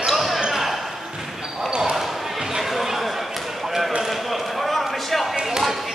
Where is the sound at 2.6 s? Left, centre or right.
Centre.